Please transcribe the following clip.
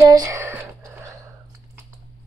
Guys.